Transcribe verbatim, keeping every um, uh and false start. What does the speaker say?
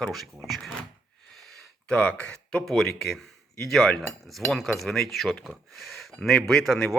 Хороший кулончик. Так, топорики. Ідеально. Звонка, звенить чітко. Не бита, не.